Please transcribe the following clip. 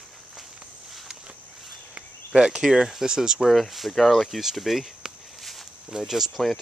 Back here, this is where the garlic used to be, and I just planted.